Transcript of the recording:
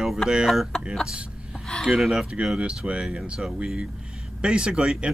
Over there. It's good enough to go this way. And so we basically